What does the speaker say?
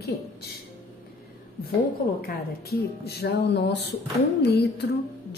Quente. Vou colocar aqui já o nosso 1 litro.